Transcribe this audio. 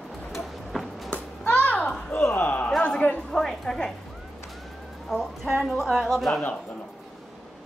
Ah! That was a good point. Okay. Oh, 10, 11. 11 all, 11 all.